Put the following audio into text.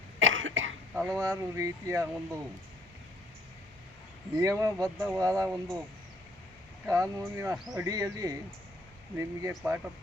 ಹಲವಾರು ರೀತಿಯ ಒಂದು ನಿಯಮಬದ್ಧವಾದ ಒಂದು ಕಾನೂನಿನ ಅಡಿಯಲ್ಲಿ ನಿಮಗೆ ಪಾಠ.